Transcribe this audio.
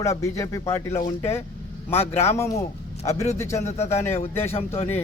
కూడా బీజేపీ పార్టీలో ఉంటే మా గ్రామము అభివృద్ధి చెందుతుందనే ఉద్దేశంతో.